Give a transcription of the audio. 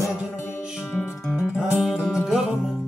Generation, not even the government.